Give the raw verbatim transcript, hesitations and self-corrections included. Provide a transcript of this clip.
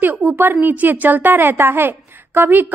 ऊपर नीचे चलता रहता है। कभी।